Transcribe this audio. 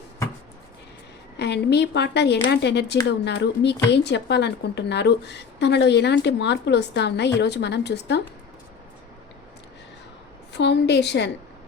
And me partner ఎలాంటి ఎనర్జీలో ఉన్నారు, మీకు ఏం చెప్పాలనుకుంటున్నారు, తనలో ఎలాంటి మార్పులు వస్తూ ఉన్నాయి ఈరోజు మనం చూస్తాం. ఫౌండేషన్.